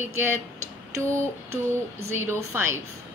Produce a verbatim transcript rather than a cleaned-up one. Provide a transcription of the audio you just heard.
Get two two zero five.